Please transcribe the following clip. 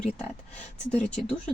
Це, до речі, дуже.